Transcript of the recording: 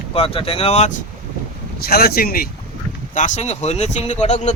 কয়েকটা ট্যাংরা মাছ, সাদা চিংড়ি, তার সঙ্গে হরিণের চিংড়ি কটাগুলো।